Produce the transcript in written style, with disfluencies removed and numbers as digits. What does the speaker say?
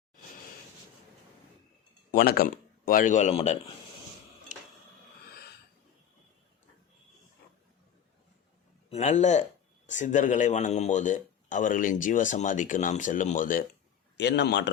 வணக்கம், வாழ்க வளமுடன். நல்ல சித்தர்களை வணங்கும்போது, அவர்களின் ஜீவசமாதிக்கு நாம் செல்லும்போது என்ன மாற்றம்?